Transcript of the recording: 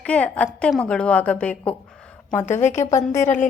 ಅತ್ತೆ ಮಗಳು ಆಗಬೇಕು. ಮದುವೆಗೆ ಬಂದಿರಲಿಲ್ಲ.